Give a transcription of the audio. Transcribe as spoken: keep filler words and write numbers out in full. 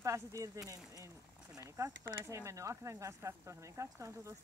Pääsit irti, niin, niin se meni kattoon ja se ei mennyt Akren kanssa kattoon, se meni kattoon tutustumaan.